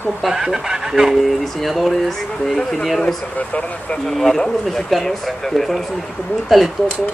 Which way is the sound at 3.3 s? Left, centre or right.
Left.